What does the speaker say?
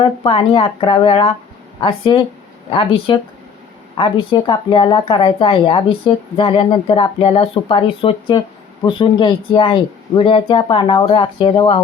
पाणी 11 वेळा असे अभिषेक आपल्याला करायचा आहे. अभिषेक झाल्यानंतर आपल्याला सुपारी स्वच्छ पुसून घ्यायची आहे. विड्याच्या पानावर अक्षदा वाहून.